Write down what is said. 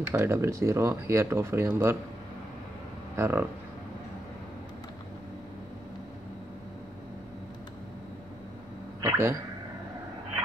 500 here toll free number error. Okay.